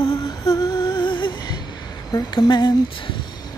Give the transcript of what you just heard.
I recommend.